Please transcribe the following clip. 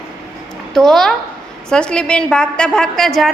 તો સસલીબેન ભાગતા ભાગતા.